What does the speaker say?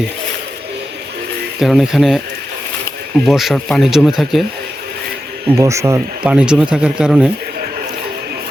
কারণ এখানে বর্ষার পানি জমে থাকে। বর্ষার পানি জমে থাকার কারণে।